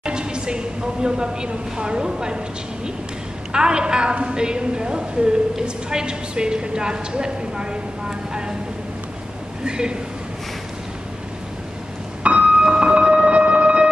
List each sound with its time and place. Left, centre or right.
0.0 s a woman's voice: right
3.5 s a woman's voice: right
9.7 s a woman's voice: right
12.2 s music: right